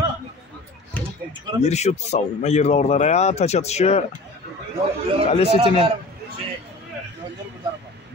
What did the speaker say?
Bir şut, savunma girdi orada araya. Taç atışı Kale City'nin.